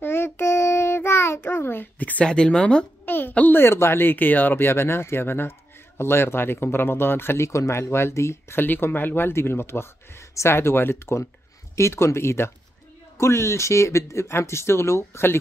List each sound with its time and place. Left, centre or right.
0.0 s child singing: left
2.2 s speech: centre
3.1 s a sound: left
3.6 s speech: left
8.5 s speech: left